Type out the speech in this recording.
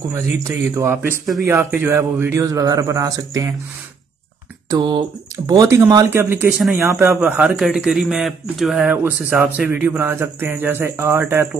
मज़ीद चाहिए तो आप इस पे भी आके जो है वो वीडियोस वगैरह बना सकते हैं। तो बहुत ही कमाल की एप्लीकेशन है। यहाँ पे आप हर कैटेगरी में जो है उस हिसाब से वीडियो बना सकते हैं। जैसे आर्ट है तो।